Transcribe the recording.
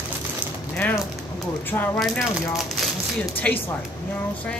Now, I'm gonna try right now, y'all. Let's see what it tastes like. You know what I'm saying?